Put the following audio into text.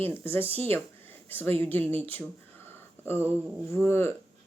Він засіяв свою дільницю в